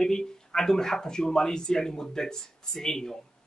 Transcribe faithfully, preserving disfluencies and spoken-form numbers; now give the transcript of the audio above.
عندهم الحق يمشيو لماليزيا لمدة تسعين يوم.